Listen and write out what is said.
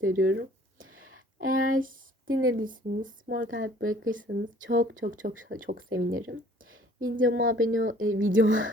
Aktarıyorum. Eğer dinlediyseniz mor kalp bırakırsanız çok çok çok çok sevinirim. Videoma abone.